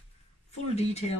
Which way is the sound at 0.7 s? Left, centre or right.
Centre.